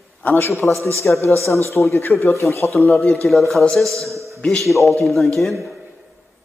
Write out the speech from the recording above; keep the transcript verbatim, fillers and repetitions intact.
Ana shu plastik operatsiyani stoliga ko'p yotgan xotinlarni, erkaklarni qarasangiz, besh yil, olti yildan keyin.